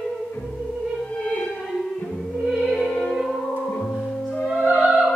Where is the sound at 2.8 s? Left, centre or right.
Left.